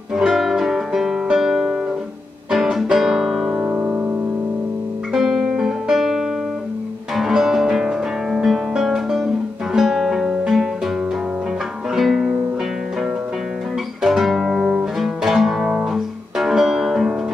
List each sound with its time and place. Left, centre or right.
0.1 s music: centre
3.5 s music: right
5.1 s music: centre
8.5 s guitar: centre
9.8 s music: centre
11.9 s music: centre
14.0 s guitar: centre
15.0 s music: centre